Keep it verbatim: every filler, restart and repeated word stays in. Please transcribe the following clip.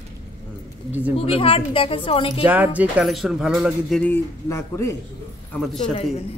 ডিজাইনগুলো খুবই হার্ড দেখাচ্ছে অনেকে। যার যে কালেকশন ভালো লাগে দেরি না করে আমাদের সাথে।